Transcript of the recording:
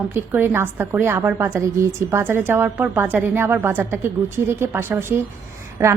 Complete করে নাস্তা করে আবার বাজারে গিয়েছি। বাজারে যাওয়ার পর বাজারে এনে আবার বাজারটাকে গুছিয়ে রেখে পাশাপাশি।